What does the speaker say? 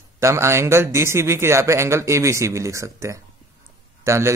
तो हम angle DCB के यहाँ पे एंगल ABCB लिख सकते हैं। तो हम लिख।